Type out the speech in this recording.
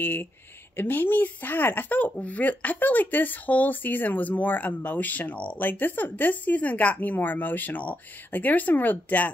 It made me sad. I felt like this whole season was more emotional. Like this season got me more emotional. Like there was some real depth.